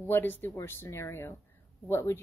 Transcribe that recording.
What is the worst scenario? What would